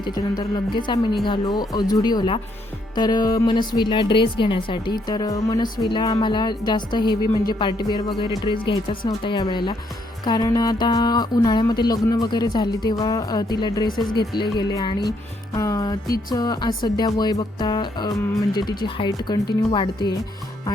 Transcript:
त्याच्यानंतर लगेच आम्ही निघालो झुडिओला, तर मनस्वीला ड्रेस घेण्यासाठी. तर मनस्वीला आम्हाला जास्त हेवी म्हणजे पार्टीवेअर वगैरे ड्रेस घ्यायचाच नव्हता या वेळेला, कारण आता उन्हाळ्यामध्ये लग्न वगैरे झाली तेव्हा तिला ड्रेसेस घेतले गेले आणि तिचं आज सध्या वय बघता म्हणजे तिची हाईट कंटिन्यू वाढते.